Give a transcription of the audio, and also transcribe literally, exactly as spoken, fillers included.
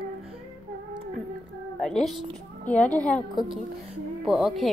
I just, yeah, I just have a cookie, but okay.